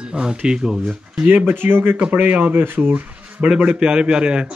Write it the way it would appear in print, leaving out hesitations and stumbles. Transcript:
हाँ ठीक हो गया। ये बच्चियों के कपड़े यहाँ पे सूट बड़े बड़े प्यारे प्यारे हैं।